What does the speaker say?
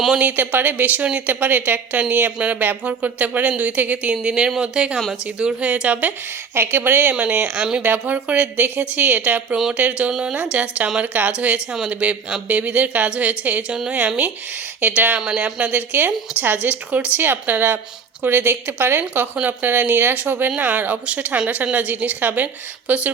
কমও নিতে পারে, বেশিও নিতে পারে। এটা একটা নিয়ে আপনারা ব্যবহার করতে পারেন, 2 থেকে 3 দিনের মধ্যে ঘামাচি দূর হয়ে যাবে একেবারে। মানে আমি ব্যবহার করে দেখেছি, এটা প্রমোটের জন্য না, জাস্ট আমার কাজ হয়েছে, আমাদের বেবিদের কাজ হয়েছে, এই জন্যই আমি এটা মানে আপনাদেরকে সাজেস্ট করছি, আপনারা করে দেখতে পারেন, কখনো আপনারা নিরাশ হবেন না। আর অবশ্যই ঠান্ডা ঠান্ডা জিনিস খাবেন, প্রচুর।